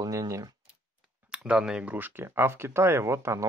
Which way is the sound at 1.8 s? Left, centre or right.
Right.